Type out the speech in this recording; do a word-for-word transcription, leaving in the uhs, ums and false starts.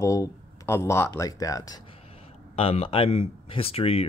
A lot like that. Um, I'm history.